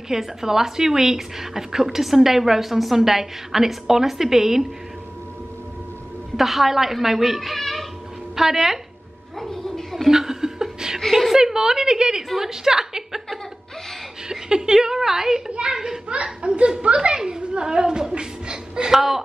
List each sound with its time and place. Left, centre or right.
0.1 s a woman's voice: centre
6.3 s a child's voice: centre
8.4 s a woman's voice: centre
9.4 s a sound: centre
10.0 s chuckle: centre
11.0 s a sound: centre
11.3 s a woman's voice: centre
14.3 s a woman's voice: centre
18.9 s a woman's voice: centre